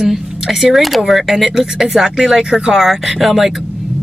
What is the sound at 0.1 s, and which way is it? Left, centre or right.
Speech, centre.